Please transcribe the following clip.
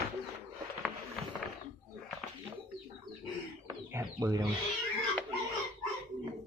Bơi đâu.